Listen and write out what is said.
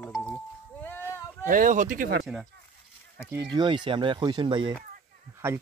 লগে লগে। এ, হদিকে পারছি না। বাকি জিও হইছে, আমরা কইছইন ভাইয়ে।